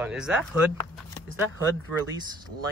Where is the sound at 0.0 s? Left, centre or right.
Centre.